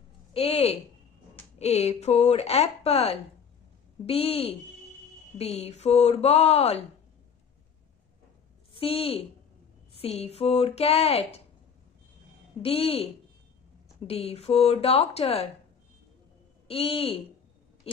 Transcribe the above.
A, A for apple. B, B for ball. C, C for cat. D, D for doctor. E.